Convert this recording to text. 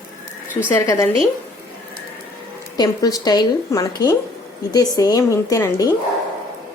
చూశారు కదండి, temple style మనకి ఇదే సేమ్ ఇంతేనండి.